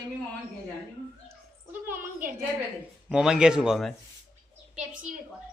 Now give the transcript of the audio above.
મોમન ઘેર શું કામ હે? પેપ્સી.